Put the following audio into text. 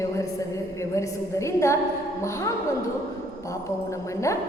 ವ್ಯವಹರಿಸುವುದರಿಂದ ಮಹಾನ್ ಒಂದು ಪಾಪವು ನಮ್ಮನ್ನು.